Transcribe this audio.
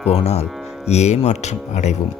போனால் ஏமாற்றம் அடைவோம்.